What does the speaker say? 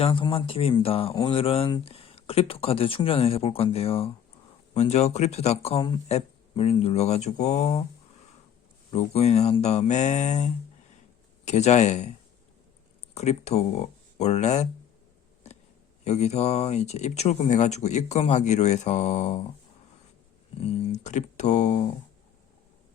성만TV입니다. 오늘은 crypto카드 충전을 해볼 건데요. 먼저 crypto.com 앱을 눌러가지고 로그인을 한 다음에 계좌에 crypto wallet, 여기서 이제 입출금 해가지고 입금하기로 해서 crypto.